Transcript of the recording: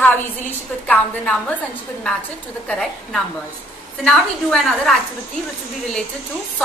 How easily she could count the numbers and she could match it to the correct numbers. So now we do another activity which will be related to